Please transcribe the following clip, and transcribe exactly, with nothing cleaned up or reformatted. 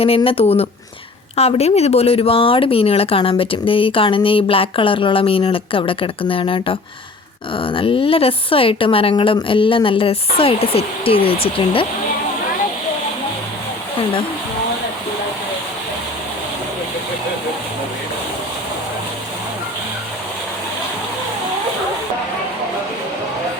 തന്നെ തോന്നും. അവിടെയും ഇതുപോലെ ഒരുപാട് മീനുകളെ കാണാൻ പറ്റും. ദേ ഈ കാണുന്ന ഈ ബ്ലാക്ക് കളറിലുള്ള മീനുകളൊക്കെ അവിടെ കിടക്കുന്നതാണ് കേട്ടോ. നല്ല രസമായിട്ട് മരങ്ങളും എല്ലാം നല്ല രസമായിട്ട് സെറ്റ് ചെയ്ത് വെച്ചിട്ടുണ്ട് കണ്ടോ.